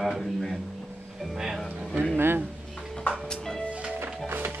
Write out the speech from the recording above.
Amen. Amen.